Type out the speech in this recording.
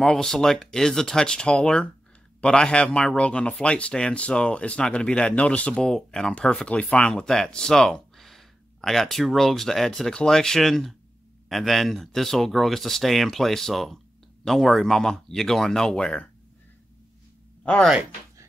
Marvel Select is a touch taller, but I have my Rogue on the flight stand, so it's not going to be that noticeable, and I'm perfectly fine with that. So I got two Rogues to add to the collection, and then this old girl gets to stay in place, so don't worry, mama, you're going nowhere. All right.